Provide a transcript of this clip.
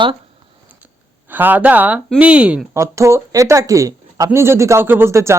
হাদা মিন অর্থ এটাকে। আপনি যদি কাউকে বলতে চান।